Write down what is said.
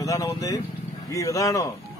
విధానం ఉంది. ఈ విధానం